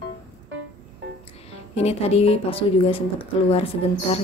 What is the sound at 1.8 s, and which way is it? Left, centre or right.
Speech, left.